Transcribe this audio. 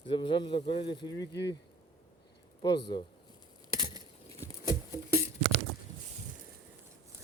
Zapraszamy na kolejne filmiki. Pozdro.